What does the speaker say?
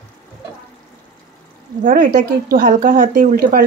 এবারও এটাকে একটু হালকা হাতে উল্টে পাল্টে।